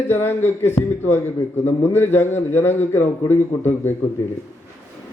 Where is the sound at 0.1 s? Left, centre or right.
Left.